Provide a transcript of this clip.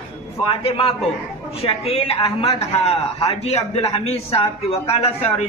फातिमा को शकील अहमद हाजी अब्दुल हमीद साहब की वकालत से और।